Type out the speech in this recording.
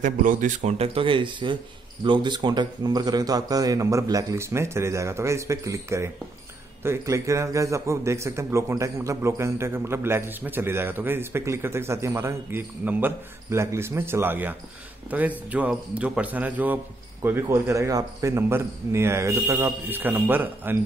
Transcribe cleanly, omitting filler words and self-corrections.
Block this contact. तो इससे block this contact number करेंगे तो आपका ये number black list में चले जाएगा। तो इस पर क्लिक करें। तो क्लिक करें गाइस आपको देख सकते हैं ब्लॉक कॉन्टैक्ट मतलब ब्लॉक कॉन्टैक्ट मतलब ब्लैक लिस्ट में चले जाएगा। तो गाइस इस पर क्लिक करते के साथ ही हमारा ये number black list में चला गया। तो गाइस जो पर्सन है जो कोई भी कॉल करेगा आप पे नंबर नहीं आएगा जब तक आप इसका नंबर।